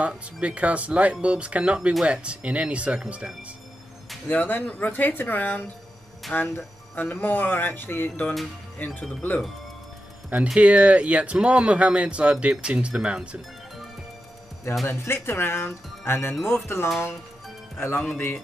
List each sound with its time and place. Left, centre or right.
0.0 s speech: centre
4.3 s speech: left
10.5 s speech: centre
14.9 s speech: left